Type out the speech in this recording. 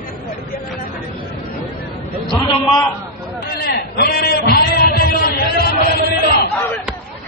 ದುರ್ಗಮ್ಮ. ನೋಡಿ, ಭಾರಿ ಆಟ ಇದು. ಎರಡು.